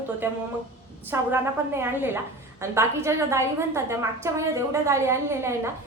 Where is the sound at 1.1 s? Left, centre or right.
Centre.